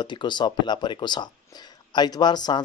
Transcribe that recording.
युवतीको शव फेला परेको छ। आइतबार साँझ।